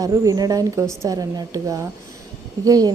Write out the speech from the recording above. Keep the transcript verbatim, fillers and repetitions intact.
వినడానికి వస్తారన్నట్టుగా. ఇక.